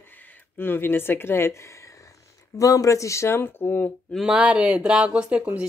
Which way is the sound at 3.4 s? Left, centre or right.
Left.